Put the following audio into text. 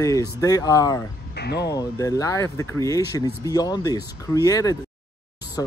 This, they are. No, the life, the creation is beyond this. Created.